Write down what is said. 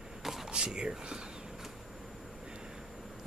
Let's see here.